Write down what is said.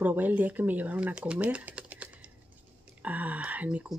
Probé el día que me llevaron a comer en mi cumpleaños.